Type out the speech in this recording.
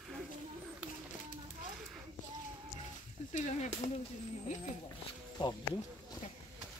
Você sujou minha bunda, você sujou muito? Óbvio.